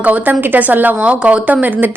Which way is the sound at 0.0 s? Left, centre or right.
Right.